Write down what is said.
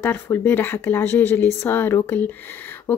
تعرفوا البارحة كالعجاج اللي صار وكل.